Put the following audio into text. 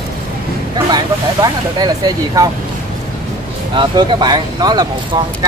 Các bạn có thể đoán được đây là xe gì không? Thưa các bạn, nó là một con.